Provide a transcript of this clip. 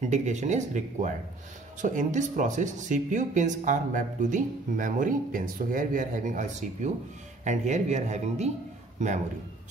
Integration is required. So in this process, CPU pins are mapped to the memory pins. So here we are having a CPU and here we are having the memory.